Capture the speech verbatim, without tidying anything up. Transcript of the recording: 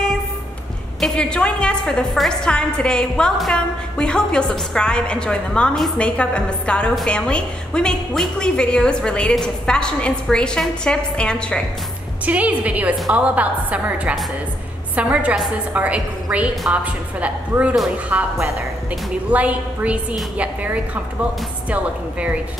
If you're joining us for the first time today, welcome. We hope you'll subscribe and join the Mommy's Makeup and Moscato family. We make weekly videos related to fashion inspiration, tips, and tricks. Today's video is all about summer dresses. Summer dresses are a great option for that brutally hot weather. They can be light, breezy, yet very comfortable and still looking very cute.